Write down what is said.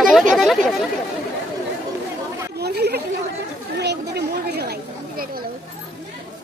মরবে সবাই।